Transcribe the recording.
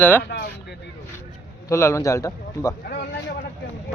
দাদা, তোলা জালটা, বাহ।